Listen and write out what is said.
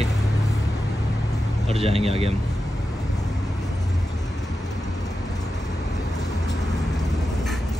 और जाएंगे आगे हम।